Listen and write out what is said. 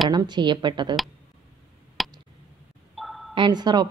ചെയ്യപ്പെട്ടത്? ആൻസർ.